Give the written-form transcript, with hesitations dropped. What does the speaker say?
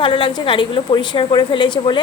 ভালো লাগছে গাড়িগুলো পরিষ্কার করে ফেলেছে বলে।